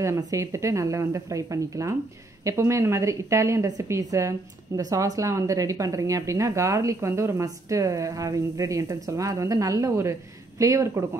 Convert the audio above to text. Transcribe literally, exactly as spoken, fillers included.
நம்ம சேர்த்துட்டு நல்லா வந்து ஃப்ரை பண்ணிக்கலாம். எப்போவுமே இந்த மாதிரி இத்தாலியன் ரெசிபீஸு இந்த சாஸ்லாம் வந்து ரெடி பண்ணுறீங்க அப்படின்னா கார்லிக் வந்து ஒரு மஸ்ட்டு have இன்க்ரீடியன்ட்டுன்னு சொல்லுவேன். அது வந்து நல்ல ஒரு ஃப்ளேவர் கொடுக்கும்.